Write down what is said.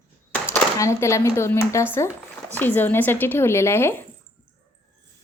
आणि त्याला मी 2 मिनटं असं शिजवण्यासाठी ठेवलेलं आहे.